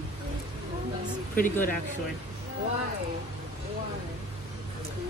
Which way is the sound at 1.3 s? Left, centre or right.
Left.